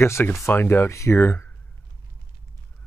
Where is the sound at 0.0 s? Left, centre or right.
Left.